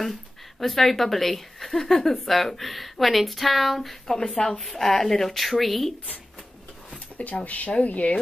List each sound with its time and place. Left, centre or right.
0.0 s a woman's voice: centre
4.4 s a woman's voice: centre
7.2 s speech: left